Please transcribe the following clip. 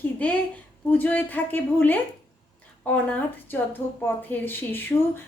খিদে পুজোয় থাকে ভুলে। অনাথ যত পথের শিশু।